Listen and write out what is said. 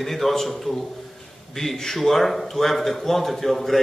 Need also to be sure to have the quantity of